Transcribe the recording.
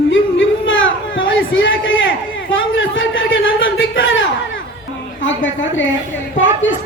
ನಿಮ್ಮ ಪೊಲೀಸ್ ಇಲಾಖೆಗೆ, ಕಾಂಗ್ರೆಸ್ ಸರ್ಕಾರಕ್ಕೆ ನಂದೊಂದು ಧಿಕ್ಕಾರ. ಆಗ್ಬೇಕಾದ್ರೆ ಪಾಕಿಸ್ತಾನ.